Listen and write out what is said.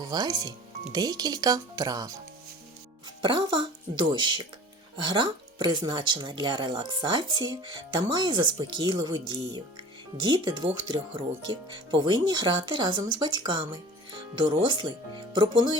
Увазі декілька вправ. Вправа дощик. Гра призначена для релаксації та має заспокійливу дію. Діти 2-3 років повинні грати разом з батьками. Дорослий пропонує